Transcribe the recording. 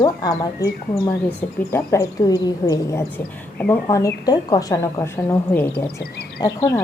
আমার এই কুরমার রেসিপিটা প্রায় তৈরি হয়ে গেছে এবং অনেকটাই কষানো কষানো হয়ে গেছে। এখন।